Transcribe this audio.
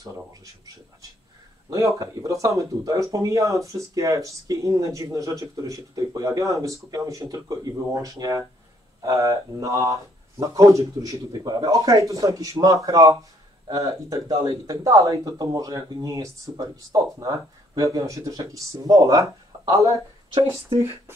Kursora może się przydać. No i okej, i wracamy tutaj, już pomijając wszystkie inne dziwne rzeczy, które się tutaj pojawiają, my skupiamy się tylko i wyłącznie na kodzie, który się tutaj pojawia. Ok, tu są jakieś makra i tak dalej, i tak dalej, to może jakby nie jest super istotne. Pojawiają się też jakieś symbole, ale część z tych